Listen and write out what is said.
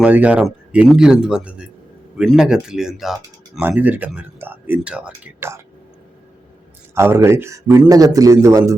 அதிகாரம் எங்கிருந்து வந்தது? விண்ணகத்திலிருந்தா, மனிதரிடமிருந்தா என்று அவர் கேட்டார். அவர்கள் விண்ணகத்திலிருந்து வந்தது.